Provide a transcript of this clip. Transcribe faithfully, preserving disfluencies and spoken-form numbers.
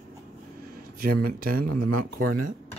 Gem Mint ten on the Mount Coronet.